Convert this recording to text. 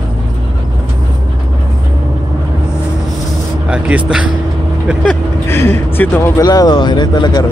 Aquí está. Sí, tomó colado. Mira, ahí está la carretera.